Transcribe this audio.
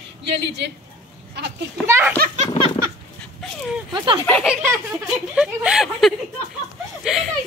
ये लीजिए आपके।